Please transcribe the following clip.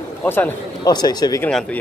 Oh, sana. Oh, saya pikir ngantuk.